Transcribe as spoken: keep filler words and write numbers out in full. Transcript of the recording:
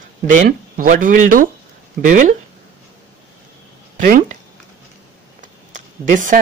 Then what we will do, we will print this cell.